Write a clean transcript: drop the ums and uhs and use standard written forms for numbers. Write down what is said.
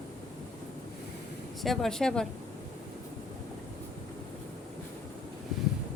শুয়ে পড়, শুয়ে পড়।